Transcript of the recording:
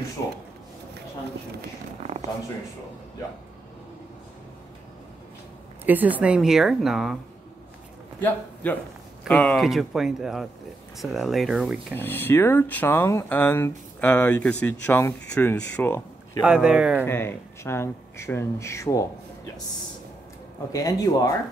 Shuo. Zhang Junshuo. Zhang Junshuo, yeah. Is his name here? No. Yeah. Could you point out so that later we can... Here, Zhang, and you can see Zhang Junshuo here. Oh, there. Okay, Zhang Junshuo. Yes. Okay, and you are?